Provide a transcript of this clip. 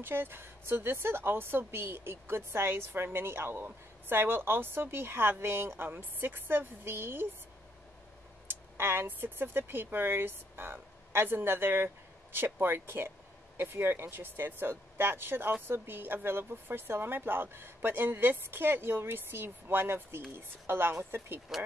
Inches. So this would also be a good size for a mini album. So I will also be having 6 of these and 6 of the papers as another chipboard kit if you're interested. So that should also be available for sale on my blog. But in this kit, you'll receive one of these along with the paper.